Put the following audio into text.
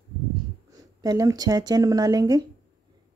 पहले हम 6 चेन बना लेंगे।